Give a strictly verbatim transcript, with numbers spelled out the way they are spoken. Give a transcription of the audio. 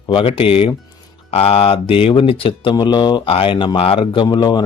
ఒకటి, ఆ దేవుని చిత్తములో ఆయన మార్గములో.